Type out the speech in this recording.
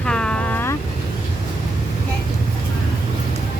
คะ